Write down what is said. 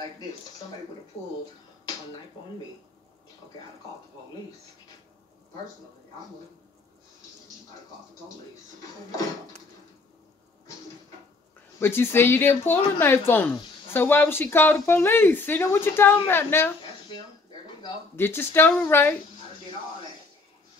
Like this, somebody would have pulled a knife on me. Okay, I'd have called the police. Personally, I would. I'd have called the police. But you say you didn't pull a knife on her. So why would she call the police? See what you're talking about now? That's them. There they go. Get your story right. I did all that.